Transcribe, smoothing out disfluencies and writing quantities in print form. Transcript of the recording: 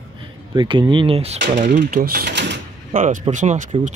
Pequeñines para adultos, para las personas que gustan.